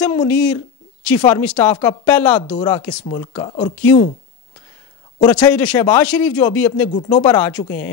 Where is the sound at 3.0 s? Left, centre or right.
Centre.